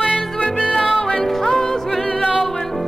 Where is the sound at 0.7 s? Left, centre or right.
Left.